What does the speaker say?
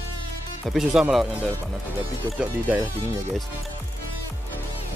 Tapi susah merawatnya daerah panas, tapi cocok di daerah dingin ya guys.